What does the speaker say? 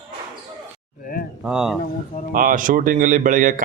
ಹಾಂ, ಆ ಶೂಟಿಂಗಲ್ಲಿ ಬೆಳಗ್ಗೆ.